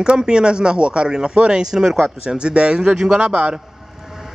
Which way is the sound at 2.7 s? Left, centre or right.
Centre.